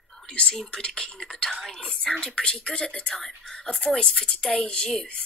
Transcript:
Well, you seemed pretty keen at the time. It sounded pretty good at the time. A voice for today's youth.